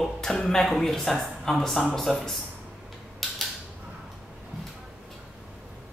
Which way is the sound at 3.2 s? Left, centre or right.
Centre.